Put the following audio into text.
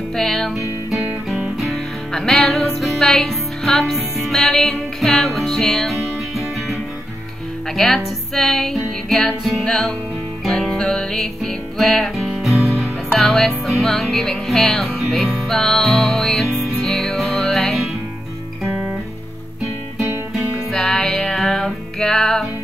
Pen. I may lose the face up smelling kerogen. I got to say, you got to know, when the leafy break, there's always someone giving hand before it's too late. 'Cause I have got.